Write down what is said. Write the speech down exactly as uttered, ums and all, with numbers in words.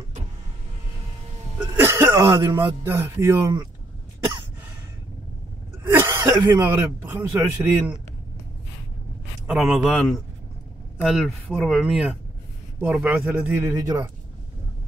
هذه المادة في يوم في مغرب خمسة وعشرين رمضان ألف وأربعمائة وأربعة وثلاثين للهجرة.